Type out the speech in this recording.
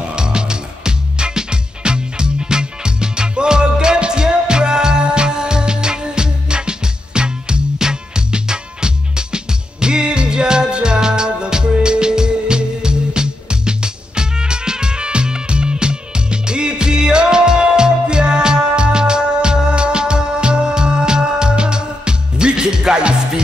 Forget your pride. Give Jah Jah the praise. Ethiopia. Wicked guys.